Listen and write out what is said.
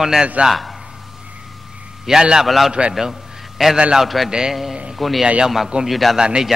7 ဆရလဘလောက်ထွက်တော့ အဲ့ဒါလောက်ထွက်တယ်။ ကိုနေရာရောက်မှ ကွန်ပျူတာသာနှိပ်ကြ။